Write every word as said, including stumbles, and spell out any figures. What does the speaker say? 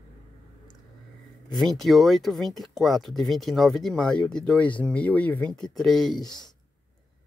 vinte e oito, vinte e quatro, de vinte e nove de maio de dois mil e vinte e três.